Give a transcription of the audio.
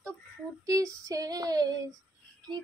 তো ফুটি শেষ। কি?